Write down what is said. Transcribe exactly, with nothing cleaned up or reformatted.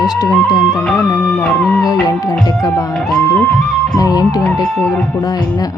ಎಷ್ಟು ಗಂಟೆ ಅಂತಂದ್ರೆ ನಂಗೆ ಮಾರ್ನಿಂಗ್ ಎಂಟು ಗಂಟೆಗೆ ಬಾ ಅಂತಂದರು. ನಾ ಎಂಟು ಗಂಟೆಗೆ ಹೋದರೂ ಕೂಡ ಇನ್ನು.